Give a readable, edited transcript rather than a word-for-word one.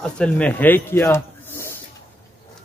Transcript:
असल में है क्या।